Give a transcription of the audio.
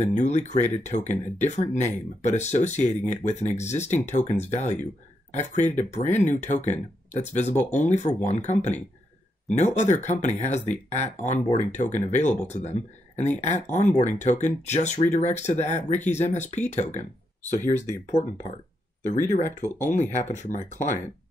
The newly created token a different name, but associating it with an existing token's value, I've created a brand new token that's visible only for one company. No other company has the @onboarding token available to them, and the @onboarding token just redirects to the @RickeysMSP token. So here's the important part. The redirect will only happen for my client,